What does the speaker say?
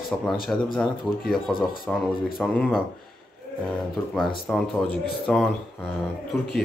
Hisoblanishadi bizani Turkiya, Qozog'iston, O'zbekiston, umuman Turkmaniston, Tojikiston, Turkiya.